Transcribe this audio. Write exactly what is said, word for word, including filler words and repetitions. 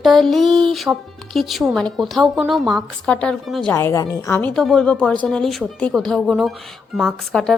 Totally সব কিছু, মানে কোথাও কোনো মার্কস কাটার কোনো জায়গা নেই। আমি তো বলবো পার্সোনালি সত্যি কোথাও কোনো মার্কস কাটার।